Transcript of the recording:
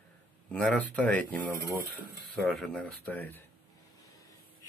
Нарастает немного, вот сажа нарастает.